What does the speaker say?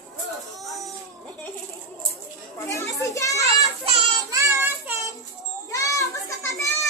Kaya si Jack! Jack, basta ka na!